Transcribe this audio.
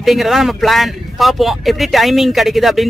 அப்படிங்கறத நம்ம பிளான். பார்ப்போம் எப்படி டைமிங் கிடைக்குது அப்படின்னு.